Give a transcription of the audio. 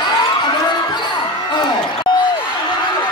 Agawan ng bola. Oh.